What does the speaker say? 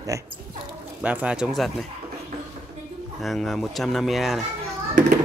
Đây, ba pha chống giật này. Hàng 150A này.